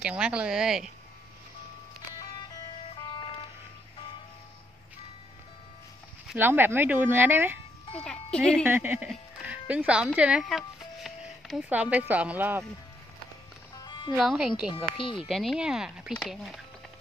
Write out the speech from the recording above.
เก่งมากเลย ร้องแบบไม่ดูเนื้อได้ไหม ไม่ได้ เพิ่งซ้อมใช่ไหม ครับ เพิ่งซ้อมไปสองรอบ ร้องเพลงเก่งกว่าพี่อีกนะเนี่ย พี่เค้กอะ